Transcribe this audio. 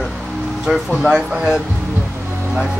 Joyful life ahead. Life.